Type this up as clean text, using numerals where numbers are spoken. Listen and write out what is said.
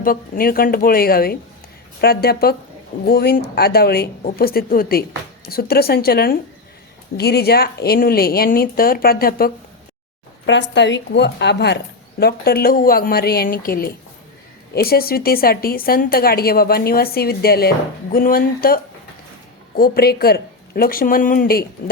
निळकंठ बोळेगावे, प्राध्यापक गोविंद आदावळे उपस्थित होते. सूत्रसंचलन गिरिजा येनुले यांनी तर प्राध्यापक प्रास्ताविक व आभार डॉक्टर लहू वाघमारे यांनी केले. यशस्वीतेसाठी संत गाडगेबाबा निवासी विद्यालयात गुणवंत कोपरेकर, लक्ष्मण मुंडे.